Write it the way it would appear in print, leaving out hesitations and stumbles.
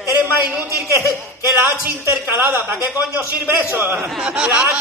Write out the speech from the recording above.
Eres más inútil que la H intercalada. ¿Para qué coño sirve eso? La H.